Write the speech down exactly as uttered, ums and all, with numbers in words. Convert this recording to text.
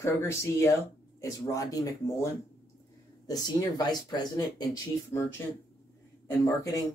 Kroger C E O is Rodney McMullen. The Senior Vice President and Chief Merchant and Marketing.